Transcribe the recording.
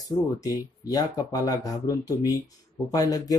सुरू होते. या कफाला घाबरून तुम्ही उपाय.